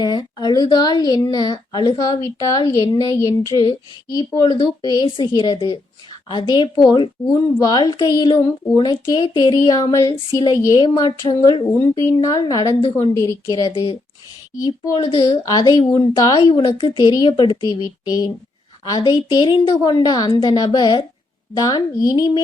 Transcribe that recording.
அழுதால் என்ன, அழுகாவிட்டால் என்ன என்று இப்பொழுது பேசுகிறது. அதேபோல் உன் வாழ்க்கையிலும் உனக்கே தெரியாமல் சில ஏமாற்றங்கள் உன் பின்னால் நடந்து கொண்டிருக்கிறது. இப்பொழுது அதை உன் தாய் உனக்கு தெரியப்படுத்திவிட்டேன். அதை தெரிந்து கொண்ட அந்த நபர் தான் இனிமேல்.